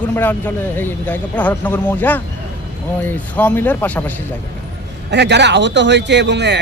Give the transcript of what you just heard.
বেগুনবাড়ি অঞ্চলে এই জায়গা পড়ে হরকনগর মৌজা, ওই মিলের পাশাপাশি জায়গাটা। আচ্ছা, যারা আহত হয়েছে এবং